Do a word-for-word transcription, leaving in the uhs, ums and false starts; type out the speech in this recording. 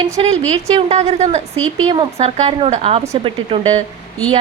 പെൻഷനിൽ വീഴ്ചയുണ്ടാകരുതെന്ന് C P എമ്മും സർക്കാരിനോട് ആവശ്യപ്പെട്ടിട്ടുണ്ട്. ഈ.